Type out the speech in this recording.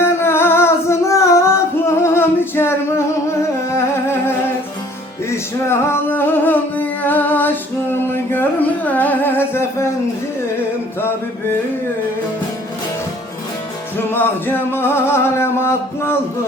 Ağzına aklım içermez. İşve halım niye aşkımı görmez efendim tabibim. Şu mah cemale mat kaldı.